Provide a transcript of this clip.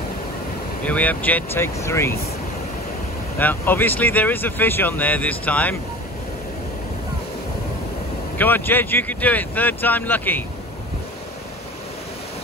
Here we have Jed take three. Now, obviously there is a fish on there this time. Come on, Jed, you can do it. Third time lucky.